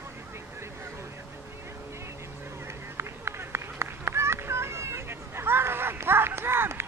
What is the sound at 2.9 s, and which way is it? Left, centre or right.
Run, right.